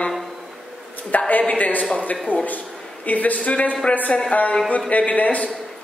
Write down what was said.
the evidence of the course. If the students present good evidence,